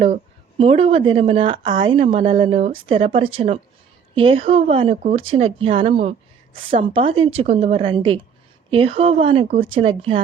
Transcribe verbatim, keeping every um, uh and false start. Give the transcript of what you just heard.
మూడవ దినమున ఆయన మనలను స్థిరపరచును. యెహోవాను గూర్చిన జ్ఞానము సంపాదించుకుందుము రండి. యెహోవాను గూర్చిన జ్ఞానం.